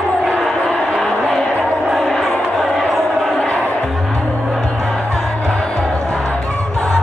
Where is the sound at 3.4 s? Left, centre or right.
Left.